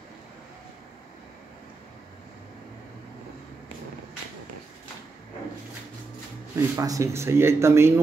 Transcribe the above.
Aí, paciência. E aí também